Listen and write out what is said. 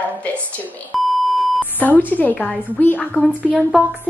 This to me. So today, guys, we are going to be unboxing.